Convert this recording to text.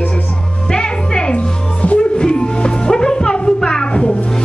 Bese uthi ubumpofu bakho.